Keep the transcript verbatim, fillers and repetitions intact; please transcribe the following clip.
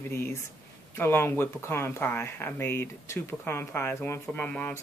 Along with pecan pie. I made two pecan pies, one for my mom's.